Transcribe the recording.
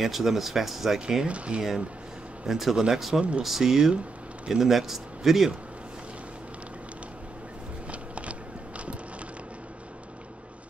Answer them as fast as I can, and until the next one, we'll see you in the next video.